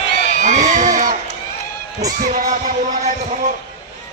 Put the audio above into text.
आणि कुस्ती बघा आता, बोलू नका इथं समोर.